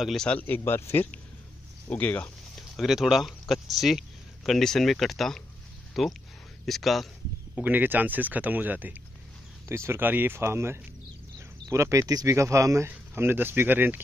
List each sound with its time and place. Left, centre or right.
0.0 s speech: centre
0.3 s speech: left
1.9 s speech: centre
2.5 s speech: centre
7.6 s speech: right
9.7 s speech: right
13.1 s speech: right